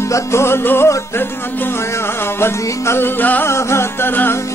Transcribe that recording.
تو لوٹگاں دعایاں وتی اللہ ترا۔